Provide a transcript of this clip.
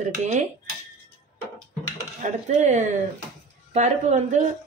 இருக்கேன். அடுத்து பருப்பு வந்து.